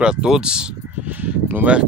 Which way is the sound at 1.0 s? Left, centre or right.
Right.